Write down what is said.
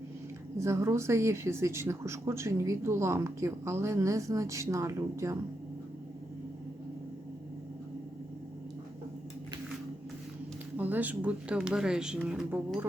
Загроза є фізичних ушкоджень від уламків, але незначна людям. Але ж будьте обережні, бо ворог.